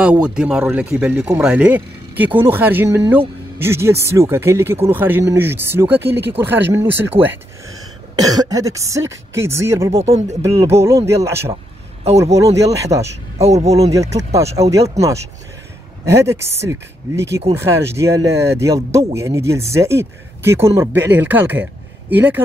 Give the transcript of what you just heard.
هو ال démarreur اللي كيبان لكم راه ليه كيكونوا خارجين منه جوج ديال السلوكه، كاين اللي كيكونوا خارجين منه جوج السلوكه، كاين اللي كيكون خارج منه سلك واحد. هذاك السلك كيتزير بال boulon ديال 10 أو ال boulon ديال 11 أو ال boulon ديال 13 أو ديال 12. هذاك السلك اللي كيكون خارج ديال الضوء يعني ديال الزائد كيكون مربي عليه ال calcaire. الا كان.